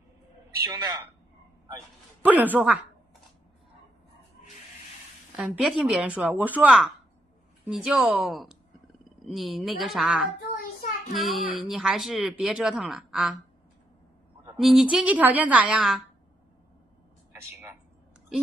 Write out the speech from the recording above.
兄弟，哎，不准说话。嗯，别听别人说，我说啊，你就你那个啥，你还是别折腾了啊。你经济条件咋样啊？还行啊。